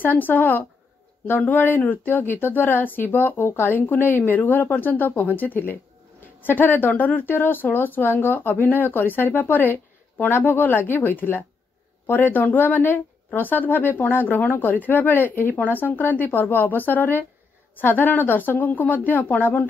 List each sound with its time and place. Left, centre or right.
0.0 s speech: left